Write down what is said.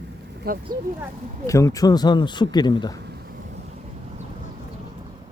경춘선 숲길입니다.